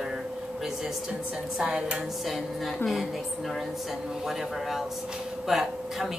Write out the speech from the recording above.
Resistance and silence and ignorance and whatever else. But coming